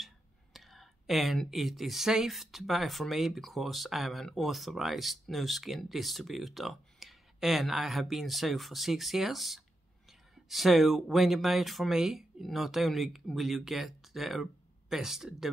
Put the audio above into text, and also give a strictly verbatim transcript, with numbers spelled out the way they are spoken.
And it is safe to buy from me because I'm an authorized Nu Skin distributor, and I have been so for six years. So when you buy it from me, not only will you get the best.